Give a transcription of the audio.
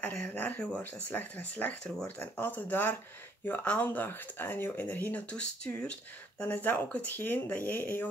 Erger en erger wordt en slechter en slechter wordt en altijd daar je aandacht en je energie naartoe stuurt, dan is dat ook hetgeen dat jij in jouw